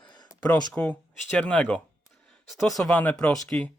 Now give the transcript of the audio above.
proszku ściernego. Stosowane proszki.